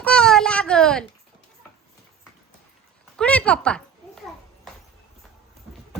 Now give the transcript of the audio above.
लागल. कुठे पप्पा?